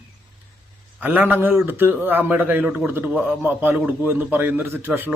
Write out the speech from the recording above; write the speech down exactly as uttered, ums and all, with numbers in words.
അല്ലാണ്ട് അങ്ങ് എടുത്ത് അമ്മയുടെ കയ്യിലോട്ട് കൊടുത്തിട്ട് പാ- പാല് കൊടുക്കൂ എന്ന് പറയുന്നൊരു സിറ്റുവേഷനിൽ.